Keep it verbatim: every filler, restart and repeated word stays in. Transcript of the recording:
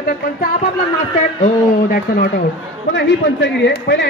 पंच आपापला नाचतायत. ओ, that's a not out. बघा, ही पंचगिरी आहे. पहिल्या.